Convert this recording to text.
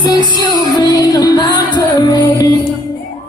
You bring to my parade.